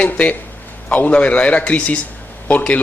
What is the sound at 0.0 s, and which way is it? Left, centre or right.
A man's voice, left.